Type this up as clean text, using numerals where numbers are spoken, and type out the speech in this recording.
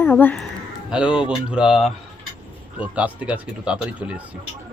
আবার। হ্যালো বন্ধুরা, তো কাজ থেকে আজকে একটু তাড়াতাড়ি চলে এসেছি।